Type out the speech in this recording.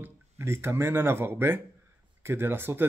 להתאמן עליו הרבה כדי לעשות את